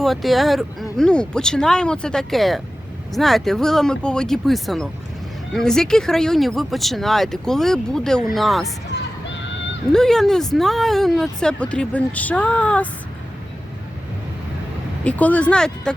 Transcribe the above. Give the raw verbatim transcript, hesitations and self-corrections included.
Я говорю, ну, починаємо це таке, знаєте, вилами по воді писано. З яких районів ви починаєте, коли буде у нас? Ну, я не знаю, на це потрібен час. І коли, знаєте, так.